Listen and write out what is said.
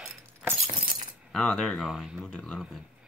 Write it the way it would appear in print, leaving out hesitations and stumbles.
Oh, there you go. I moved it a little bit.